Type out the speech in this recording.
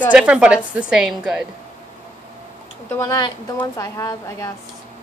It's different, but it's the same good. The ones I have, I guess.